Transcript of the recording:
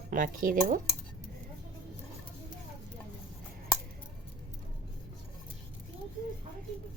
মাখিয়ে দেব।